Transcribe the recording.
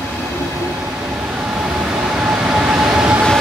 (no speech)